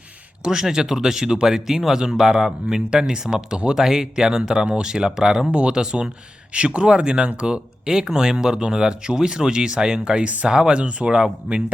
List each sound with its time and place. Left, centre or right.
0.4 s speech: centre
5.5 s speech: right